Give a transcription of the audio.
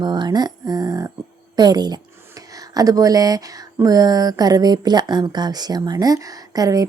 സംഭവമാണ് പേരയില. അതുപോലെ കറിവേപ്പില നമുക്കാവശ്യമാണ്.